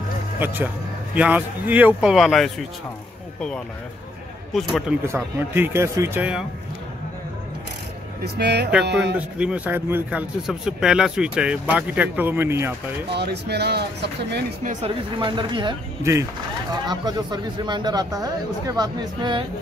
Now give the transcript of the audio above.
अच्छा, यहाँ ये ऊपर वाला है स्विच, हाँ ऊपर वाला है पुश बटन के साथ में, ठीक है। स्विच है यहाँ। इसमें ट्रैक्टर इंडस्ट्री में शायद मेरे ख्याल से सबसे पहला स्विच है, बाकी ट्रैक्टरों में नहीं आता है। और इसमें ना सबसे मेन इसमें सर्विस रिमाइंडर भी है जी। आपका जो सर्विस रिमाइंडर आता है उसके बाद में इसमें।